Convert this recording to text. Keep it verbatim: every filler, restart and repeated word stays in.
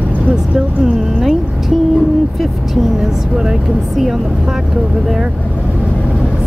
It was built in nineteen fifteen is what I can see on the plaque over there.